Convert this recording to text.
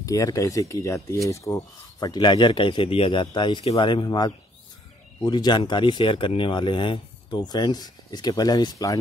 Care कैसे की जाती है, इसको फर्टिलाइज़र कैसे दिया जाता है, इसके बारे में हम आज पूरी जानकारी शेयर करने वाले हैं। तो फ्रेंड्स, इसके पहले हम इस प्लांट